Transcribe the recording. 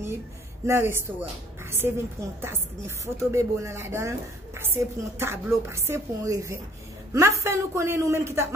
Nan restoran. Pase vin pran yon tas ki gen foto bebe w lan ladan l, pase pran yon tablo, pase pran yon revèy. M ap fè nou konnen nou menm ki t ap.